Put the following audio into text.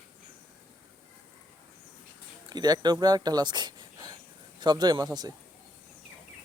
কি রে, একটা উপরে আরেকটা আজকে সব জায়গায় মাছ আছে।